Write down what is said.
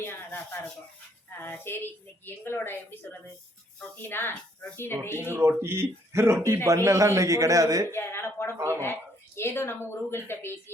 அதான் இருக்கும். சரி, இன்னைக்கு எங்களோட எப்படி சொல்றது, ரொட்டீனா ரொட்டீனை ரொட்டி ரொட்டி ரொட்டி பண்ணெல்லாம் இன்னைக்கு கிடையாது. அதனால போட முடியல. ஏதோ நம்ம உறவுகள்கிட்ட பேசி.